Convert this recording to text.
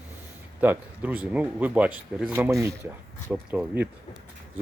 Так, друзі, ну ви бачите різноманіття. Тобто від